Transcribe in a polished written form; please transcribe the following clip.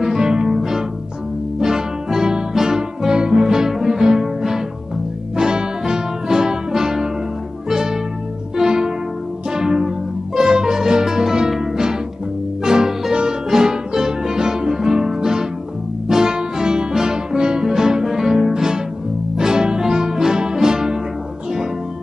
(no speech)